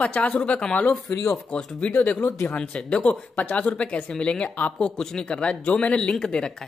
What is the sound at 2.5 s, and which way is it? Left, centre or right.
Speech, left.